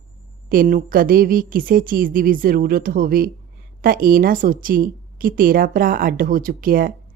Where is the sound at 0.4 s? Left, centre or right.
Right.